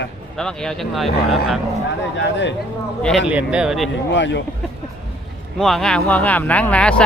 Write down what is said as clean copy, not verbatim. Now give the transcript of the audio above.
ระวังเอวจังหน่อยพอแล้วครับ อย่าได้อย่าได้ อย่าเฮ็ดเหรียญเด้อดิ งัวอยู่ ง่วงงามง่วงงามหนังหนา